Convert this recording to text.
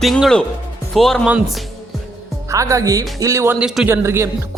ತಿಂಗಳು, 4 ಮಂತ್ಸ್. ಹಾಗಾಗಿ ಇಲ್ಲಿ ಒಂದಿಷ್ಟು ಜನರಿಗೆ.